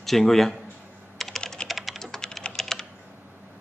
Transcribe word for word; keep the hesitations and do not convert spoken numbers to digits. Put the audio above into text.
Jenggo ya.